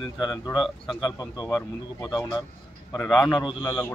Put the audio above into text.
అందించాలని దృఢ సంకల్పంతో వారు ముందుకు పోతా ఉన్నారు. మరి రానున్న రోజులలో కూడా.